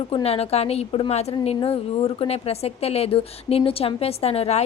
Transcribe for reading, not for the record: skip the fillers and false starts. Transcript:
ఊరుకున్నాను, కానీ ఇప్పుడు మాత్రం నిన్ను ఊరుకునే ప్రసక్తే లేదు, నిన్ను చంపేస్తాను రా.